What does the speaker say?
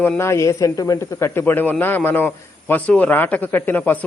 ఉన్నా, ఏ సెంటిమెంట్కు కట్టుబడి ఉన్నా, మనం పశువు రాటకు కట్టిన పశువు.